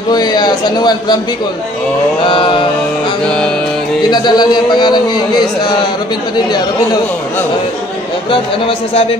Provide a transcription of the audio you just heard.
Boy San Juan from Bicol. Ang dinadala niya ang pangalan ngayon guys, Robin Padilla, Robin Hood. Brad, ano masasabi?